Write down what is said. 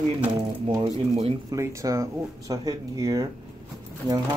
Mo inflate sa headgear. Yang.